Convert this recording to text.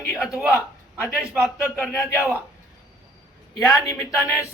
अथवा आदेश प्राप्त करण्यात यावा. या निमित्ताने.